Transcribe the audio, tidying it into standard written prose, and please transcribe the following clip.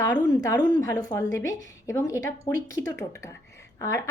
দারুণ দারুণ ভালো ফল দেবে এবং এটা পরীক্ষিত টোটকা। আর।